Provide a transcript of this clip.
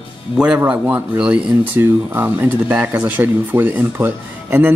whatever I want really into the back, as I showed you before, the input. And then